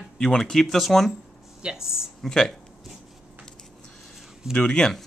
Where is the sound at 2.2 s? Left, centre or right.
Centre.